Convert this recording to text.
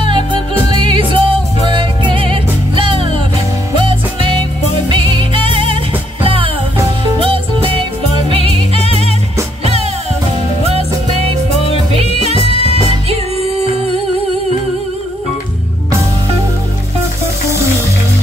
But please don't break it. Love was made for me and love was made for me and love was made for me and you.